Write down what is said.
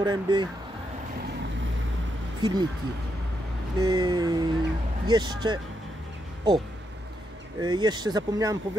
Poręby filmiki. Jeszcze zapomniałem powiedzieć.